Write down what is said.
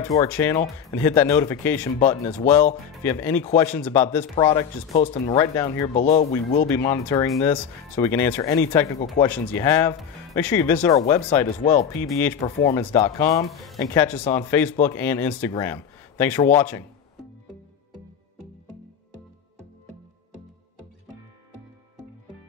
To our channel and hit that notification button as well. If you have any questions about this product, just post them right down here below. We will be monitoring this so we can answer any technical questions you have. Make sure you visit our website as well, pbhperformance.com, and catch us on Facebook and Instagram. Thanks for watching.